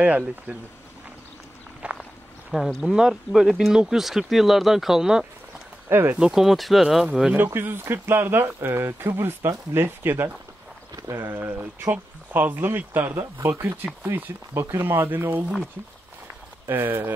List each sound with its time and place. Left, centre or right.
0.0 s speech: right
1.8 s walk: right
2.5 s speech: centre
5.9 s speech: right
6.1 s speech: centre
7.3 s speech: right
11.3 s speech: right
13.1 s speech: right
16.6 s speech: right